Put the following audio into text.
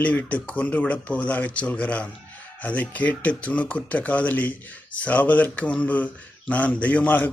தள்ளிவிட்டு கொன்றுவிடப் போவதாகச் சொல்கிறான். அதை கேட்டு துணுக்குற்ற காதலி, சாவதற்கு முன்பு நான் தெய்வமாக.